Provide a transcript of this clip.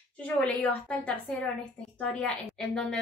Yo llevo leído hasta el tercero en esta historia, en donde